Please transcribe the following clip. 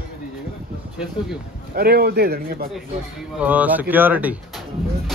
600 क्यों? अरे वो दे देंगे बाकी। सिक्योरिटी।